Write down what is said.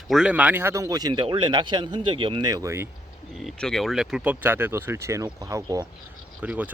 원래 많이 하던 곳인데 원래 낚시한 흔적이 없네요, 거의. 이쪽에 원래 불법 좌대도 설치해 놓고 하고, 그리고.